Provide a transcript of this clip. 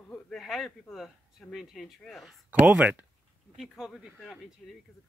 They hire people to maintain trails. COVID. You think COVID because they're not maintaining because of